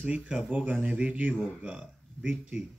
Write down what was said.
Slika Boga nevidljivoga, biti.